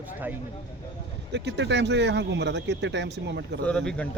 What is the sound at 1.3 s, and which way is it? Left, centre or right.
Speech, right.